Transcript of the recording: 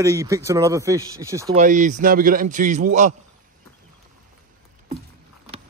He picked on another fish. It's just the way he is. Now we're going to empty his water.